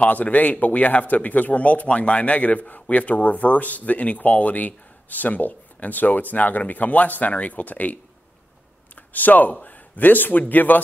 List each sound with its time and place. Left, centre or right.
0.0 s speech: left